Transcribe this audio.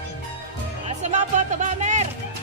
Asa mga photo bomber?